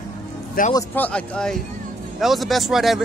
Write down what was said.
That was probably that was the best ride I've